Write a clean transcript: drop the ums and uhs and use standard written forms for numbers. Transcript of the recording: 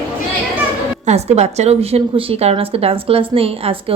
আজকে বাচ্চারাও ভীষণ খুশি, কারণ আজকে ডান্স ক্লাস নেই, আজকে।